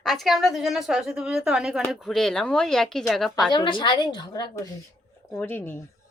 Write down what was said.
আজকে আমরা দুজনে সরস্বতী পুজোতে অনেক অনেক ঘুরে এলাম, ওই একই জায়গা আজ আমরা পাটুলি। সারাদিন ঝগড়া করি। করিনি।